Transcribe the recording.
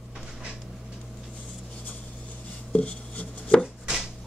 (no speech)